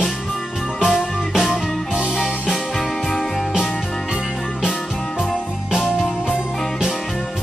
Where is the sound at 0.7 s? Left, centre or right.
Centre.